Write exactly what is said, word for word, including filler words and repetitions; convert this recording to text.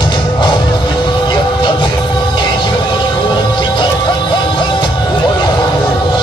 やったぜ、慶次郎の秘宝をついた。お前はもう。